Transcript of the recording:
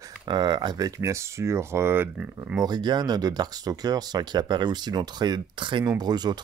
Avec bien sûr Morrigan de Darkstalkers, qui apparaît aussi dans très, très nombreux autres.